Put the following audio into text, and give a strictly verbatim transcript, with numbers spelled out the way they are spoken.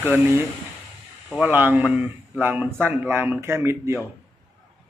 เกินนี้ เพราะว่ารางมันรางมันสั้นรางมันแค่มิดเดียว